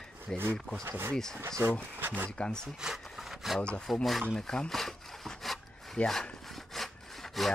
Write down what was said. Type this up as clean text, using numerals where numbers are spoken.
The real cost of this. So as you can see, mbao za 4 zimekam. Yeah.